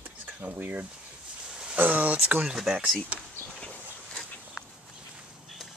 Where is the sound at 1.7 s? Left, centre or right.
Right.